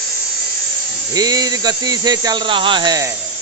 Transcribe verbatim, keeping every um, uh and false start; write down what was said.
धीर गति से चल रहा है।